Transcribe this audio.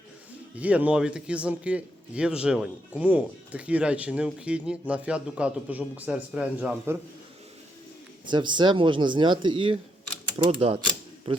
Є нові такі замки, є вживані. Кому такі речі необхідні на Fiat Ducato, Peugeot Boxer, Citroen Jumper, це все можна зняти і продати.